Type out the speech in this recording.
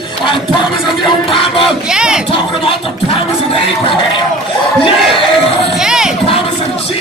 Or the promise of your mama. Yes. I'm talking about the promise of Abraham. Yeah. Yes. The promise of Jesus.